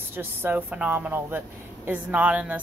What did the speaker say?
Just so phenomenal that is not in this.